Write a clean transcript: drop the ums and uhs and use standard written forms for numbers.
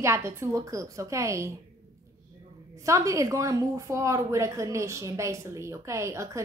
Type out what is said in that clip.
Got the Two of Cups, okay? Something is going to move forward with a connection, basically, okay? A